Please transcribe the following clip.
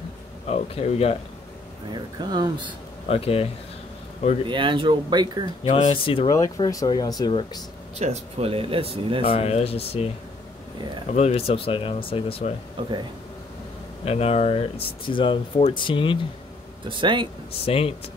Okay, we got. Here it comes. Okay. DeAngelo Baker. You want to see the relic first, or you want to see the rooks? Just pull it. Let's see. Let's see. All right, let's just see. Yeah. I believe it's upside down. Let's say this way. Okay. And it's 2014. The Saint. Saint.